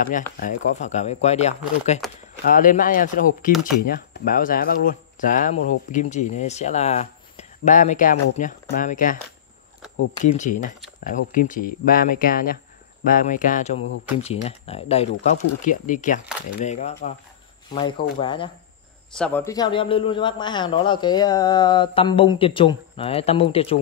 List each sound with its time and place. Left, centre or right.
0.0 s speech: left
2.0 s speech: centre
2.4 s speech: left
10.2 s a man's voice: left
19.1 s a man's voice: centre